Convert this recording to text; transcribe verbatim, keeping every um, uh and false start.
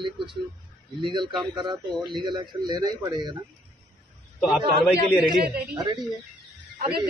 कुछ इलीगल काम कर रहा तो लीगल एक्शन लेना ही पड़ेगा ना। तो आप कार्रवाई के लिए रेडी हैं? रेडी है। अगर।